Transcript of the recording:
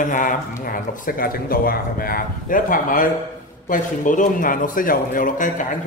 啊，五顏六色啊，整到啊，係咪啊？你一拍埋去，喂，全部都五顏六色，又紅又綠，梗係揀。